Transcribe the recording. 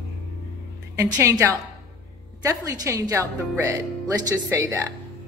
And change out, definitely change out the red. Let's just say that.